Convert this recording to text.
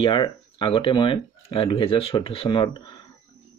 ইয়াৰ আগতে মই 2014 চনত।